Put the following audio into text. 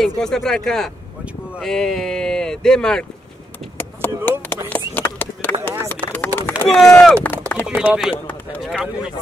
Encosta pra cá. É. Demarco. De novo? Uou! Hip hop.